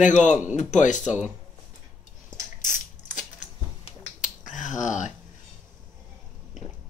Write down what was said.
Nego pojest ovo. Aj.